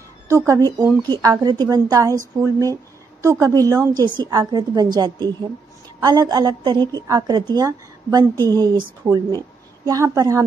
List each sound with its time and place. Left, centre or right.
0.3 s a woman's voice: centre